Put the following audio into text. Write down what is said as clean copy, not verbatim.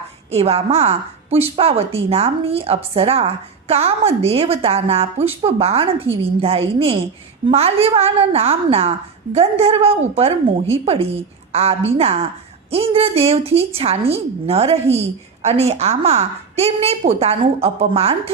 એવામાં પુષ્પાવતી નામની અપ્સરા કામદેવતાના પુષ્પ બાણથી વિંધાઈને માલ્યવાન નામના ગંધર્વ ઉપર મોહી પડી. આ બીના ઇન્દ્રદેવથી છાની ન રહી અને આમાં તેમને પોતાનું અપમાન.